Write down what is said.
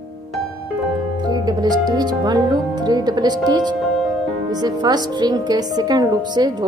3 double stitch, 1 loop, 3 double stitch. इसे first ring के second loop से जोड़।